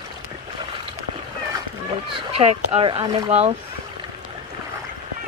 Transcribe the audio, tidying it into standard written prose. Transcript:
Let's check our animals.